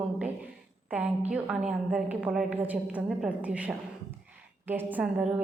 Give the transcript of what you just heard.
ఉంటే thank you అని అందరికీ పొలైట్గా చెప్తుంది ప్రత్యూష. గెస్ట్స్ అందరూ.